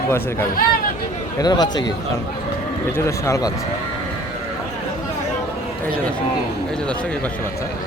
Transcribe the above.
বয়সের গাভী। এটার বাচ্চা কি? এটারও ষাঁড় বাচ্চা। এই যে দর্শক, এই পাশে বাচ্চা।